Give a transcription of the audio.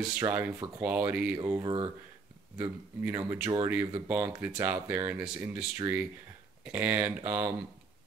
Striving for quality over the majority of the bunk that's out there in this industry. And